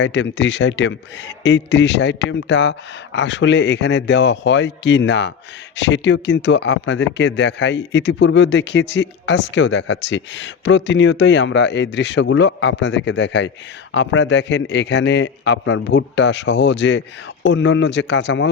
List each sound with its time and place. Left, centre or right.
0.0 s speech: left